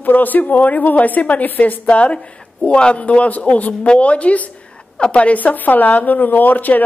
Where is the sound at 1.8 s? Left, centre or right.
Left.